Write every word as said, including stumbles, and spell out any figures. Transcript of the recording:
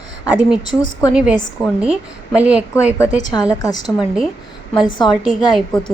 అది మీరు చూసుకొని వేసుకోండి. మళ్ళీ ఎక్కువ అయిపోతే చాలా కష్టం అండి, మళ్ళీ సాల్టీగా అయిపోతుంది.